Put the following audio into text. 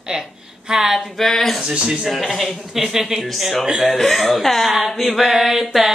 Okay. Happy birthday. That's what she said. You're so bad at hugs. Happy birthday.